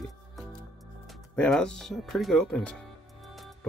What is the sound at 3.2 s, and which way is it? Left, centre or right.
Music, centre.